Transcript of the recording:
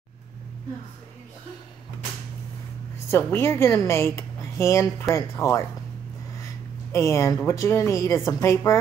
So we are going to make handprint art. And what you're going to need is some paper.